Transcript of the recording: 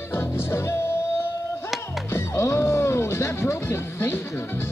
Oh, is that Broken Fingers?